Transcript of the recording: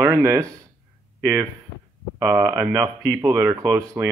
Learn this if enough people that are closely